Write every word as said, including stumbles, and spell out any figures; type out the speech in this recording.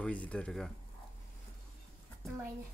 Hui jida ga. Mai ne.